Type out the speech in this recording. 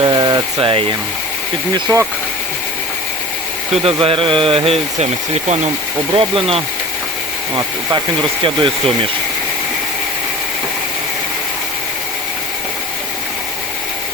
Цей під мішок. Сюди за цим силіконом оброблено. От, так він розкидує суміш.